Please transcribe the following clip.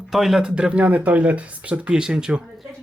Toilet, drewniany toilet sprzed 50.